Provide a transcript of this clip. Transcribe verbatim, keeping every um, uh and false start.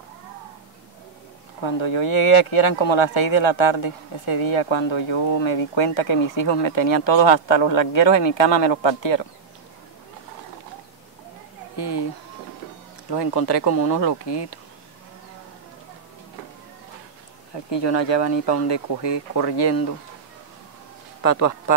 Cuando yo llegué aquí eran como las seis de la tarde ese día, cuando yo me di cuenta que mis hijos me tenían todos, hasta los largueros en mi cama me los partieron. Y los encontré como unos loquitos. Aquí yo no hallaba ni para dónde coger, corriendo, para todas partes.